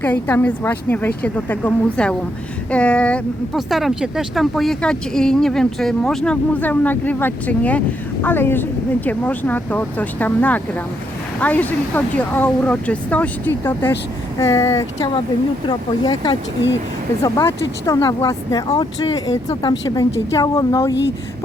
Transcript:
I tam jest właśnie wejście do tego muzeum. Postaram się też tam pojechać i nie wiem, czy można w muzeum nagrywać, czy nie, ale jeżeli będzie można, to coś tam nagram. A jeżeli chodzi o uroczystości, to też chciałabym jutro pojechać i zobaczyć to na własne oczy, co tam się będzie działo, no i